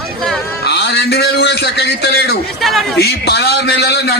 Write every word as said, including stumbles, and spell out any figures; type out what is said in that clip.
ఆ రెండు వేలు కూడా చక్కగిత్తలేడు. ఈ పదహారు నెలల.